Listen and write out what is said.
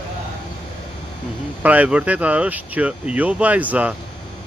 Pra e vërteta është që jo vajza.